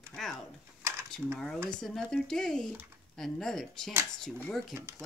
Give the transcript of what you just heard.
Proud. Tomorrow is another day, another chance to work and play.